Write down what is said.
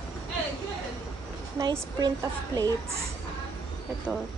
Nice print of plates. Ito.